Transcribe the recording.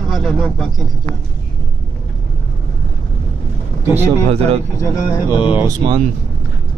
वाले लोग बाकी रह जाएंगे। ये सब हज़रत उस्मान।